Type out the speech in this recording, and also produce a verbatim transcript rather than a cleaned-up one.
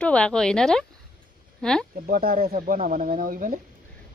भएको होइन र? हँ? त्यो बटारेछ बना भनेको होइन अघि मैले।